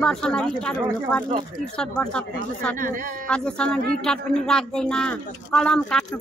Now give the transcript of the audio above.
वर्षमा रिटायर हुनुपर्ने, 63 वर्ष पुगिसक्यो, अझैसम्म रिटायर पनि राख्दैन, कलम काट्नु।